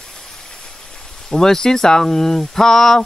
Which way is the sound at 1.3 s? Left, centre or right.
Centre.